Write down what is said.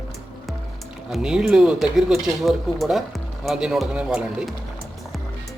ఆ నీళ్లు దగ్గరికి వచ్చేసే వరకు కూడా మనం దీన్ని ఉడకనివ్వాలండి.